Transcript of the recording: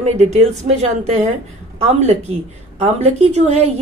में डिटेल्स में जानते हैं। आमलकी जो है।